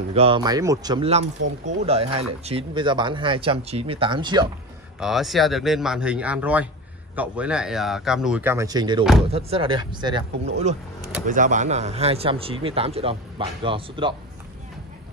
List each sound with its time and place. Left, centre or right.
0.1 s speech: right
5.0 s speech: centre
11.2 s speech: right